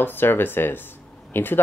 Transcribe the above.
Services. In